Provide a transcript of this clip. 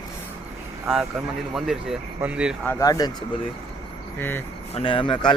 આ હનુમાનજીનું મંદિર છે. મંદિર. આ ગાર્ડન છે બધું. અને અમે કાલે.